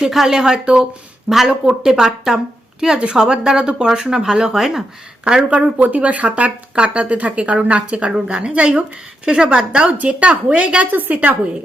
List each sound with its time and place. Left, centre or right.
0.1 s a woman's voice: centre
5.7 s a woman's voice: right
10.9 s a woman's voice: right